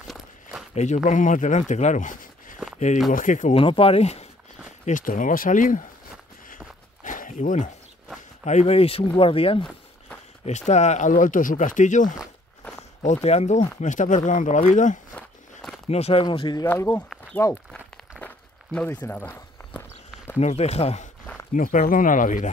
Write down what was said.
Ellos van más adelante, claro. Y digo, es que como no pare, esto no va a salir. Y bueno, ahí veis un guardián. Está a lo alto de su castillo, oteando, me está perdonando la vida. No sabemos si dirá algo. ¡Guau! No dice nada. Nos deja, nos perdona la vida.